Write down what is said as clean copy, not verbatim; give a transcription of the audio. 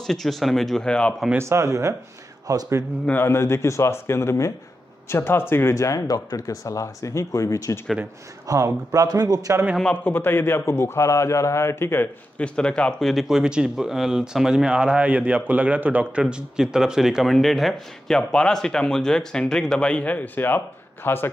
Situation में जो है आप हमेशा जो है हॉस्पिटल, नज़दीकी स्वास्थ्य केंद्र में यथाशीघ्र जाएं, डॉक्टर के सलाह से ही कोई भी चीज़ करें। हाँ, प्राथमिक उपचार में हम आपको बताइए, यदि आपको बुखार आ जा रहा है, ठीक है, तो इस तरह का आपको यदि कोई भी चीज़ समझ में आ रहा है, यदि आपको लग रहा है, तो डॉक्टर की तरफ से रिकमेंडेड है कि आप पैरासीटामोल जो है एक सेंट्रिक दवाई है, इसे आप खा सकते।